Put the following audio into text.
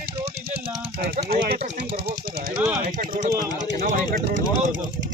Road ಇದೆಲ್ಲ. ಹೈಕಟ್ ರಸ್ತೆ ಬರ್ಬೋದು sir, high cut road, canal high cut road ಬರ್ಬೋದು.